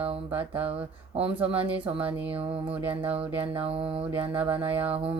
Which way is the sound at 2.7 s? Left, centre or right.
Centre.